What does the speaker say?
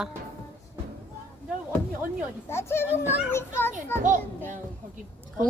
언니 어디 있어? 나 체육하고 있었어. 거기.